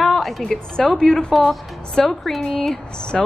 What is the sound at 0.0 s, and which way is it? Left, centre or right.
A woman's voice, centre.